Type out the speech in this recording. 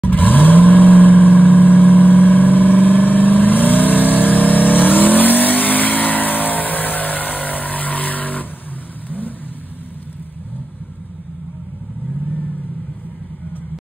(no speech)